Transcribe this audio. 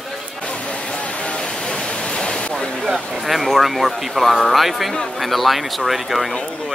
And more and more people are arriving, and the line is already going all the way.